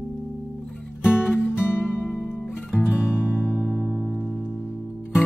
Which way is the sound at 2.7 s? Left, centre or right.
Centre.